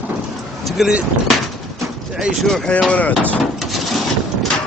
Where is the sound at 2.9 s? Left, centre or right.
Left.